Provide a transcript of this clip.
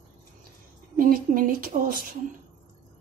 Minik minik olsun.